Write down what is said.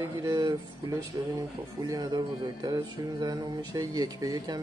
بگیره. Full ش ببینیم. خب، full یه مقدار بزرگتر از 16:9 می‌شه. 1 به 1 هم.